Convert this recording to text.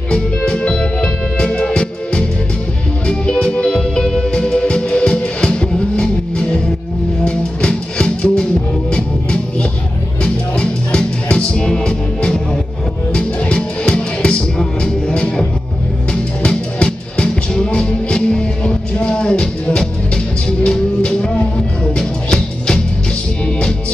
Running up the wolves. It's not that hard. It's not that hard. Drunk and drive up to the cliffs. Speed.